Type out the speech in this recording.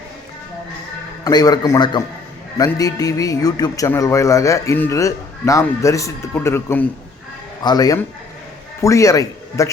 அனைவருக்கும் வணக்கம். Nandi TV YouTube channel வாயிலாக இன்று நாம் தரிசித்துக் கொண்டிருக்கும் ஆலயம் புளியரை.